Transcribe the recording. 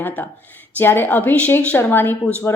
હતા, જ્યારે અભિષેક શર્માની પૂછપરછ.